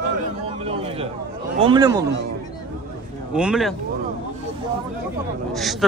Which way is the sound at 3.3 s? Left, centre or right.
Centre.